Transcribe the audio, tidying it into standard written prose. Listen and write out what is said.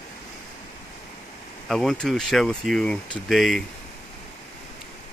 I want to share with you today.